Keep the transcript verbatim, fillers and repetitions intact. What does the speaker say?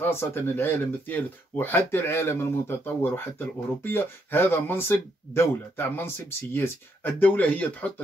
خاصة العالم الثالث وحتى العالم المتطور وحتى الأوروبية، هذا منصب دولة تاع منصب سياسي. الدولة هي تحط.